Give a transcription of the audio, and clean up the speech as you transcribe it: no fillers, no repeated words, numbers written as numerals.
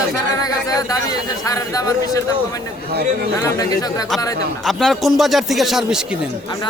সরকারের কাছে দাবি যে সারের দাম আর বিষের দাম কমাই না, আমরা কৃষকরা খোলা রাখতাম না। আপনারা কোন বাজার থেকে সার বিষ কিনেন? আমরা।